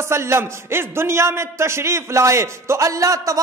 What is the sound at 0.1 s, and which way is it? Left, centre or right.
A man's voice, right.